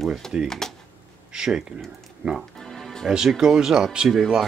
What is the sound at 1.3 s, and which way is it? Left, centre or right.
Speech, centre.